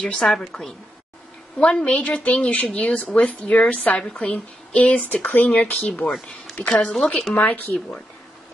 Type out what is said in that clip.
Your CyberClean. One major thing you should use with your CyberClean is to clean your keyboard, because look at my keyboard.